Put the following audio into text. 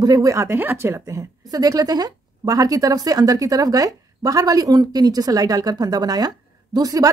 उभरे हुए आते हैं, अच्छे लगते हैं। इसे देख लेते हैं। बाहर की तरफ से अंदर की तरफ गए, बाहर वाली ऊन के नीचे सिलाई डालकर फंदा बनाया, दूसरी बार।